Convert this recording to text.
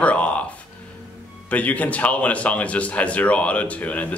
Off. But you can tell when a song is just has zero auto-tune, and this